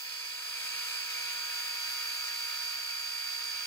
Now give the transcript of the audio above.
(no speech)